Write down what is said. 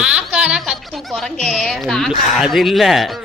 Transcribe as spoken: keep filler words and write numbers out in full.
காக்கானா கத்தும் குரங்கே. அது இல்லை.